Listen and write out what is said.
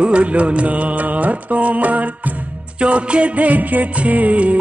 তুলনা তোমার চোখে দেখেছি।